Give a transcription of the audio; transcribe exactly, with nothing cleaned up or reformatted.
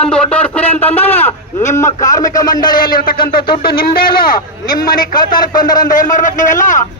ಒಂದು ಒಡ್ಡೋಡಿಸ್ತೀರಿ ಅಂತಂದಾಗ ನಿಮ್ಮ ಕಾರ್ಮಿಕ ಮಂಡಳಿಯಲ್ಲಿ ಇರ್ತಕ್ಕಂಥ ದುಡ್ಡು ನಿಮ್ದೇ ಅದು. ನಿಮ್ಮ ಮನೆ ಕಳ್ತನಕ್ಕೆ ಬಂದರಂದ್ರೆ ಏನ್ ಮಾಡ್ಬೇಕು ನೀವೆಲ್ಲ?